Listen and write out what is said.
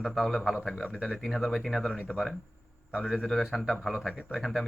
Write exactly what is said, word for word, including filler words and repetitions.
তাহলে ভালো থাকবে। আপনি তাহলে তিন হাজার বাই তিন হাজারও নিতে পারেন, তাহলে রেজুলেশনটা ভালো থাকে। তো এখান থেকে আমি